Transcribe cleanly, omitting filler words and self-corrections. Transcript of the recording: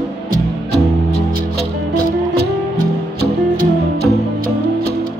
(no speech)